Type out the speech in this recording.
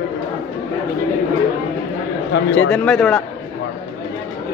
चेतन भाई थोड़ा.